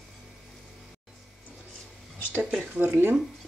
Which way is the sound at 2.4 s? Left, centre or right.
Centre.